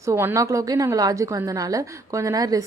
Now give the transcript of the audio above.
So 1 ஓ கிளாக்கே நாங்கள் லாட்ஜுக்கு வந்தனால கொஞ்ச நேரம் ரெஸ்ட்.